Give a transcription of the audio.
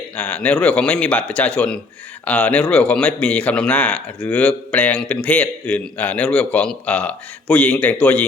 ในรูปแบบของไม่มีบัตรประชาชน ในรูปแบบของไม่มีคำนำหน้า หรือแปลงเป็นเพศอื่นในรูปแบบของ ผู้หญิงแต่งตัวหญิง